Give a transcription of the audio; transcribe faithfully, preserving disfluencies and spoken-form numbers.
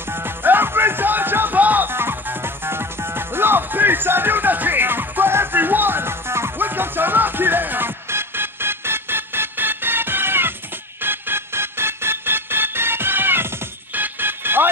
Every time jump up. Love, peace and unity for everyone. Welcome to Rocky Land.